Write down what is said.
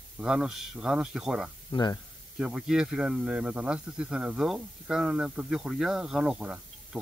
Γάνος, γάνος και χώρα. Ναι. Και από εκεί έφυγαν μετανάστες, ήρθαν εδώ και κάνανε από τα δύο χωριά Γανόχωρα. Το